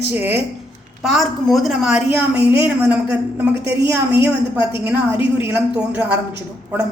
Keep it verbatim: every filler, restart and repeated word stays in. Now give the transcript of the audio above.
பார்க்கும்போது நம்ம அறியாமையிலே நம்ம நமக்கு நமக்கு தெரியாமையே வந்து பார்த்திங்கன்னா அறிகுறியெல்லாம் தோன்ற ஆரம்பிச்சிடும் உடம்பு.